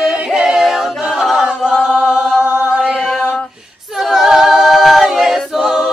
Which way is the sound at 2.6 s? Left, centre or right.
Right.